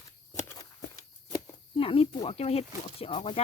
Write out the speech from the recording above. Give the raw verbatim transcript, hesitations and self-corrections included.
น่ะมีปวกจะว่าเห็ดปวกสิออกว่าจะ